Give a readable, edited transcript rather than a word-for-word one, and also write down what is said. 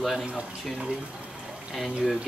Learning opportunity, and you have